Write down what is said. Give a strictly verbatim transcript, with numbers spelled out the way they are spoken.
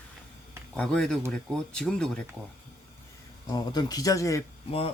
과거에도 그랬고 지금도 그랬고 어, 어떤 기자재와.